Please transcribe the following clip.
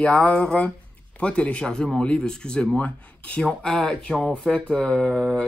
Pas téléchargé mon livre, excusez-moi, qui ont fait,